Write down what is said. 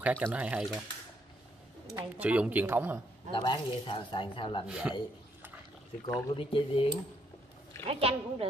Khác cho nó hay hay coi. Sử dụng truyền thống hả? Ta bán vậy sao sàn sao làm vậy? Sư cô có biết chế biến. Nấu chanh cũng được.